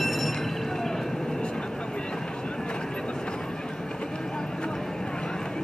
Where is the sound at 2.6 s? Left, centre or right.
Left.